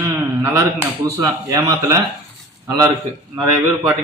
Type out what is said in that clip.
நல்லா இருக்குங்க, புதுசு தான், ஏமாத்தலை, நல்லா இருக்கு. நிறைய பேர் பார்த்தீங்கன்னா.